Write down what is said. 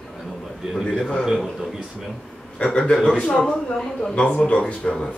I know, but they But they never complain about doggy smell. And that doggy smell. Normal doggy Normal doggy smell lah.